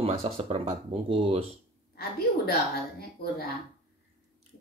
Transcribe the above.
Masak seperempat bungkus. Tadi udah katanya kurang.